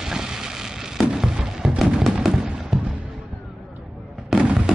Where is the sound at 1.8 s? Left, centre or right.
Centre.